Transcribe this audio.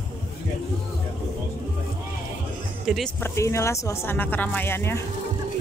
Jadi seperti inilah suasana keramaiannya.